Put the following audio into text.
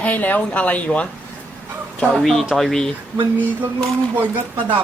ให้แล้วอะไรอีกวะ จอยวีจอยวี มันมีโล่งๆข้างบนก็ประดับ